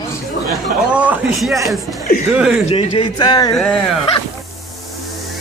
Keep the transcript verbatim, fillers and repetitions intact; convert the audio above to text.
Oh, yes! Dude! J J time! Damn!